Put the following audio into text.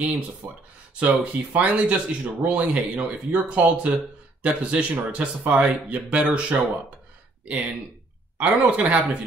Games afoot. So he finally just issued a ruling, hey, you know, if you're called to deposition or to testify, you better show up. And I don't know what's going to happen if you